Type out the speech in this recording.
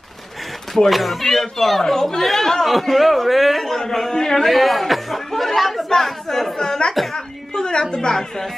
Boy got a PS5. Open it up. Oh, man. Boy got a PS5. Pull it out the box, son. I can't pull it out the box, son.